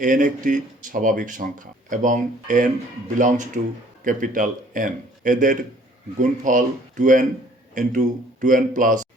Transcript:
N একটি স্বাভাবিক সংখ্যা এবং n belongs to capital N। এদের গুণফল 2n into 2n plus।